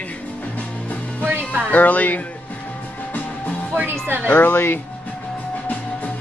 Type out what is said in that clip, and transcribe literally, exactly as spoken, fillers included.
forty-five. Early. forty-seven. Early.